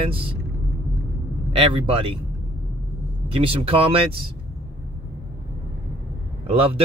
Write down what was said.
Everybody, give me some comments. I love